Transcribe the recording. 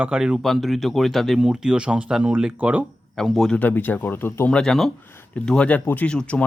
আকারে রূপান্তরিত করে তাদের মূর্তি ও সংস্থান উল্লেখ করো এবং বৈধতা বিচার করো। তো তোমরা জানো যে 2025 উচ্চ।